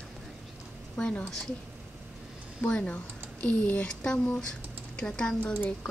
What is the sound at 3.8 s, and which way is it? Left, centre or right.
A woman's voice, centre.